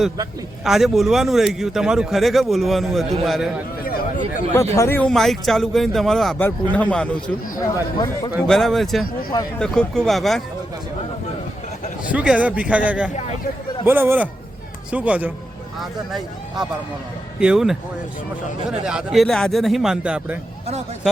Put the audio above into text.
આજે બોલવાનું રહી ગયું તમારું, ખરેખર બોલવાનું હતું મારે, પણ ફરી હું માઇક ચાલુ કરીને તમારો આભાર પુનઃ માનું છું. બરાબર છે, તો ખૂબ ખૂબ આભાર. શું કહે છે ભીખા કાકા? બોલો બોલો, શું કહો છો? આજે નહીં, આભાર માનવાનો. એવું ને? એટલે આજે નહીં માનતા આપણે.